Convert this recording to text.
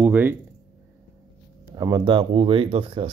Quubey ama Daaqubey dadka.